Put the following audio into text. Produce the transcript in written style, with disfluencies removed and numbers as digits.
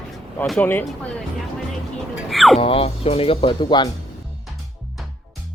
อ๋อช่วงนี้ เปิดยังไม่ได้คิดเลย อ๋อช่วงนี้ก็เปิดทุกวัน